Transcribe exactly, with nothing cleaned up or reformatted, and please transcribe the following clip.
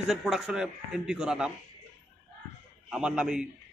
নিজের প্রোডাকশনে এন্ট্রি করা নাম, আমার নামেই।